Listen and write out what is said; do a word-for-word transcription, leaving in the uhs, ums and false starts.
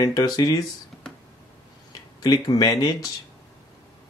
Printer series, click manage.